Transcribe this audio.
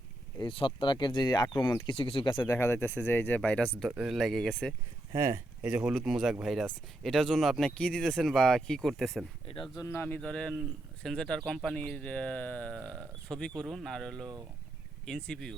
এই ছত্রাকের যে আক্রমণ, কিছু কিছু গাছে দেখা যাইতেছে যে এই যে ভাইরাস লেগে গেছে, হ্যাঁ, এই যে হলুদ মোজাক ভাইরাস, এটার জন্য আপনি কি দিতেছেন বা কি করতেছেন? এটার জন্য আমি ধরেন সেনজেটার কোম্পানির ছবি করুন আর হলো এনসিপিউ।